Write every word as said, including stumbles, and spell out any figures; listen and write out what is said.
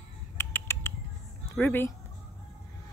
Ruby.